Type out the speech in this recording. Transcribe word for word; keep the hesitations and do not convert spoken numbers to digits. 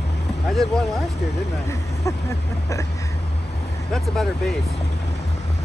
I did one last year, didn't I? That's a better base.